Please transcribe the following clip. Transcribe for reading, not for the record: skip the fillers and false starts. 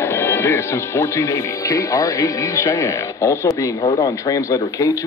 This is 1480 KRAE Cheyenne. Also being heard on translator K2.